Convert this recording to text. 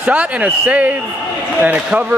Shot and a save and a cover.